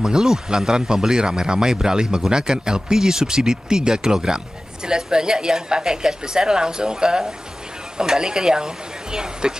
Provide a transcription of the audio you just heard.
Mengeluh lantaran pembeli ramai-ramai beralih menggunakan LPG subsidi 3 kg. Jelas banyak yang pakai gas besar langsung kembali ke yang